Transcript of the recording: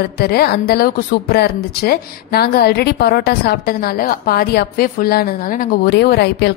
ஒருத்தர். அந்த அளவுக்கு சூப்பராக இருந்துச்சு. நாங்கள் ஆல்ரெடி பரோட்டா சாப்பிட்டதுனால பாதி அப்பவே ஃபுல்லானதுனால நாங்கள் ஒரே ஒரு ஐபிஎல்.